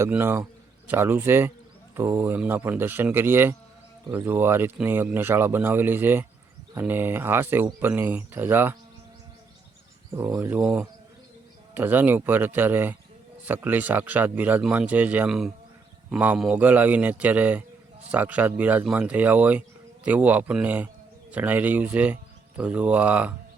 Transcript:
યજ્ઞ ચાલુ છે, તો એમના પણ દર્શન કરીએ. તો જો આ રીતની યજ્ઞશાળા બનાવેલી છે અને આ છે ઉપરની ધજા. તો જુઓ, ધજાની ઉપર અત્યારે સકલી સાક્ષાત બિરાજમાન છે. જેમ માં મોગલ આવીને અત્યારે સાક્ષાત બિરાજમાન થયા હોય તેવું આપણને જણાઈ રહ્યું છે. તો જો આ.